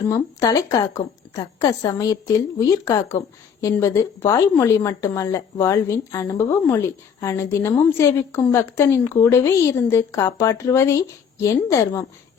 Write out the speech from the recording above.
தர்மம் தலை காக்கும், தக்க சமயத்தில் உயிர் காக்கும் என்பது வாய்மொழி மட்டுமல்ல, வாழ்வின் அனுபவ மொழி. அனுதினமும் சேவிக்கும் பக்தனின் கூடவே இருந்து காப்பாற்றுவதே என் தர்மம்.